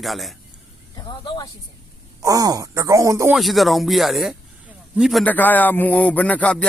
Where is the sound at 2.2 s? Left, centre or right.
Centre.